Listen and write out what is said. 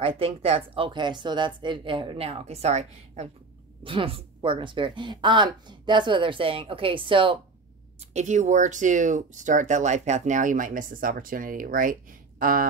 I think that's okay. So that's it now. Okay, sorry. I'm working spirit. That's what they're saying. Okay, so if you were to start that life path now, you might miss this opportunity, right?